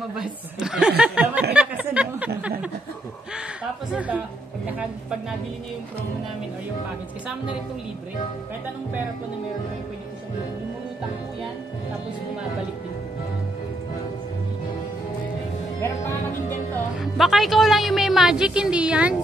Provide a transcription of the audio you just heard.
Lumabas. Dapat pinakasan mo. Tapos ito, pag nabili niyo yung promo namin or yung package, kasama na rin itong libre. Kahit anong pera po na meron kayo, pwede po siya lumulutang po yan, tapos bumabalik din po. Meron pa nga kaming ganito. Baka ikaw lang yung may magic, hindi yan.